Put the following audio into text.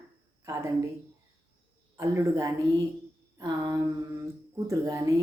కాదండి. అల్లుడు కానీ కూతురు కానీ.